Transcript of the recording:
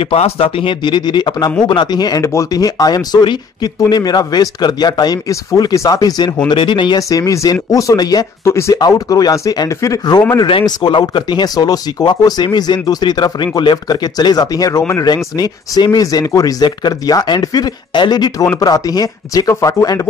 के पास जाती हैं, धीरे धीरे अपना मुंह बनाती हैं एंड बोलती हैं I am sorry कि तूने मेरा वेस्ट कर दिया टाइम इस फूल के साथ। जेन होनरेरी नहीं है, सेमी जेन ऊसो नहीं है, तो इसे आउट करो यहां से। एंड फिर Roman Reigns call out करती हैं सोलो सिकोआ को। सेमी जेन दूसरी तरफ रिंग को लेफ्ट करके चले जाती हैं। रोमन रेंग्स ने सेमी जेन को रिजेक्ट कर दिया। एंड फिर एलईडी ट्रोन पर आती हैं Jacob Fatu and वो